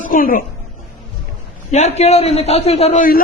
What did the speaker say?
ಕೊಂಡ್ರು. ಯಾರು ಕೇಳೋರು ಇಲ್ಲಿ? ತಹಸೀಲ್ದಾರರು ಇಲ್ಲ.